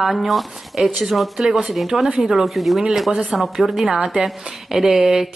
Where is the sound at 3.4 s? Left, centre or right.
Centre.